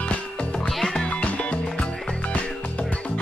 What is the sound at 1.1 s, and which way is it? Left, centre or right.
Music, left.